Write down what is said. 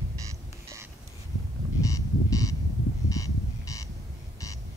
(no speech)